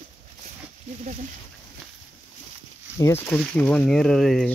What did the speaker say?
ಎಷ್ಟು ಕುಡಿತೀವೋ ನೀರು.